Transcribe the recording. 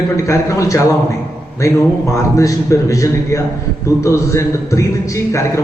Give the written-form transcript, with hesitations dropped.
కార్యక్రమాలు చాలా ఉన్నాయి. నేను మా ఆర్గనైజేషన్ పేరు విజన్ ఇండియా 2003 నుంచి కార్యక్రమం.